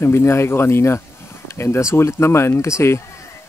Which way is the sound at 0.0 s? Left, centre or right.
Left.